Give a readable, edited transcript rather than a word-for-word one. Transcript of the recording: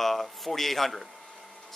4800.